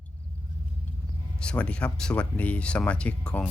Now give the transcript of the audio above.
สวัสดีครับ สวัสดีสมาชิกของ